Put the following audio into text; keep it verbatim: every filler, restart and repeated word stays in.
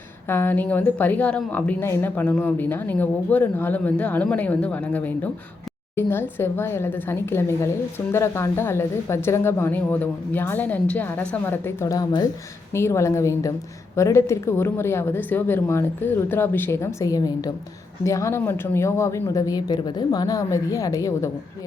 நீங்கள் வந்து பரிகாரம் அப்படின்னா என்ன பண்ணணும் அப்படின்னா, நீங்கள் ஒவ்வொரு நாளும் வந்து அனுமனை வந்து வணங்க வேண்டும். முடிந்தால் செவ்வாய் அல்லது சனிக்கிழமைகளில் சுந்தரகாண்ட அல்லது பஜ்ரங்கபாணி ஓதவும். வியாழன் அன்று அரச மரத்தை தொடாமல் நீர் வழங்க வேண்டும். வருடத்திற்கு ஒரு முறையாவது சிவபெருமானுக்கு ருத்ராபிஷேகம் செய்ய வேண்டும். தியானம் மற்றும் யோகாவின் உதவியை பெறுவது மன அமைதியை அடைய உதவும்.